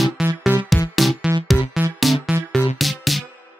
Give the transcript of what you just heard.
(no speech)